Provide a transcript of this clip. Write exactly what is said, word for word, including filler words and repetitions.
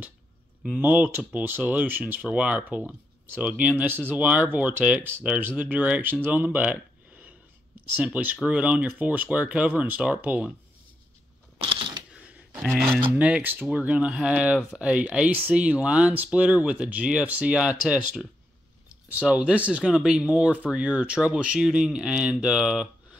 Multiple solutions for wire pulling. So again, this is a wire vortex. There's the directions on the back. Simply screw it on your four square cover and start pulling. And next we're gonna have a A C line splitter with a G F C I tester. So this is gonna be more for your troubleshooting and, uh,